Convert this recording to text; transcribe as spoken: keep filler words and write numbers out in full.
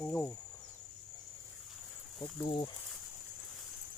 ยุ่ง กกดู